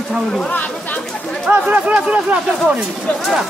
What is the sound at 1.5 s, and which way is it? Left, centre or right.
Speech, right.